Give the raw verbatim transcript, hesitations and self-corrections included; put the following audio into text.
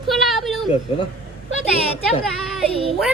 พวกเราไปลุม เกิดแล้วนะ ว่าแต่เจ้าไร